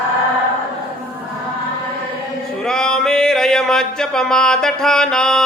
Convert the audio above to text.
Surāmerayamajjapamādaṭṭhānā